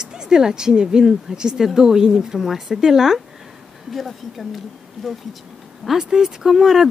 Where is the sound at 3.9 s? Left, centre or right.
Centre.